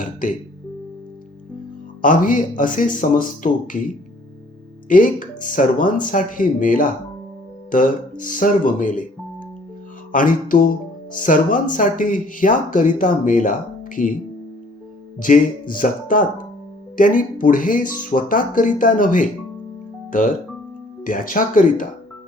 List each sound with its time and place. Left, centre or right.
0.0 s speech: left
2.0 s speech: left
4.9 s speech: left
10.1 s speech: left
15.2 s speech: left